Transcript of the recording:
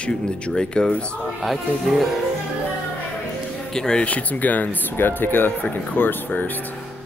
Shooting the Dracos. I can do it. Getting ready to shoot some guns. We gotta take a freaking course first.